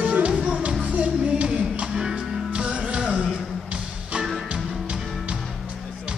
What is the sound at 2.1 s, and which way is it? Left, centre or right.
Music, right.